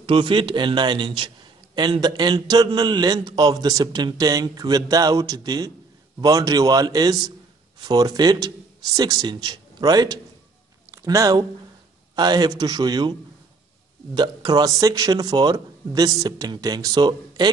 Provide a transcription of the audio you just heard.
2 feet and 9 inch, and the internal length of the septic tank without the boundary wall is 4 feet 6 inch, right? Now I have to show you the cross section for this septic tank. So